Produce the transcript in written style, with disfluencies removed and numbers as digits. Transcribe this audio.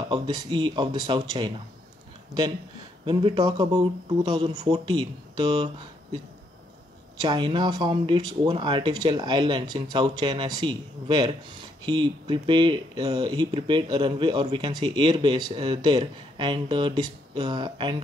Of the Sea of the South China. Then when we talk about 2014, the China formed its own artificial islands in South China Sea, where he prepared a runway, or we can say air base there, and